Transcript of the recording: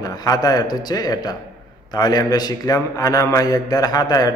না, হাদা অর্থ হচ্ছে এটা। তাহলে আমরা শিখলাম আনা মাই একদার হাদা।